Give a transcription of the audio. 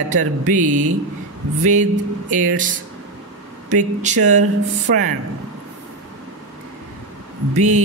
Letter B with its picture friend. B.